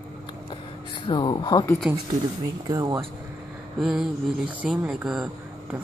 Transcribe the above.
So how to change to the vehicle was really, really same like a.